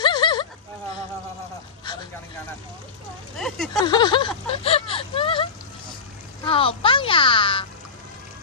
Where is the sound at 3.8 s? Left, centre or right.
Centre.